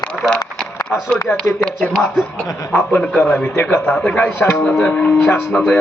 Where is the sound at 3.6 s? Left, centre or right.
Left.